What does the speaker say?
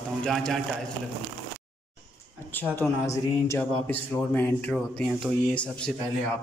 हूँ जहाँ जहाँ टाइल्स लगी। अच्छा तो नाज़रीन, जब आप इस फ्लोर में एंटर होते हैं तो ये सबसे पहले आप।